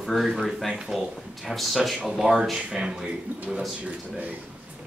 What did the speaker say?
Very, very thankful to have such a large family with us here today.